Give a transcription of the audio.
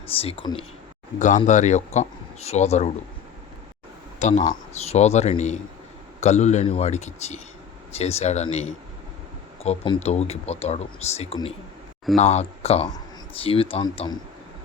శకుని గాంధారి యొక్క సోదరుడు. తన సోదరిని కళ్ళు లేని వాడికిచ్చి చేశాడని కోపంతో ఊగిపోతాడు శకుని. నా అక్క జీవితాంతం.